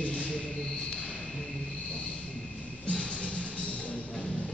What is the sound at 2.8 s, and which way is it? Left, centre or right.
Music, left.